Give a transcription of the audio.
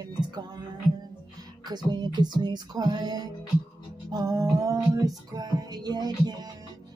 It's gone. 'Cause when you kiss me, it's quiet. Oh, it's quiet, yeah.